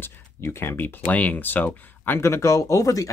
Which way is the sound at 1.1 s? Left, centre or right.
Left.